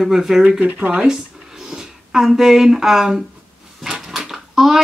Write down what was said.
They were very good price. And then I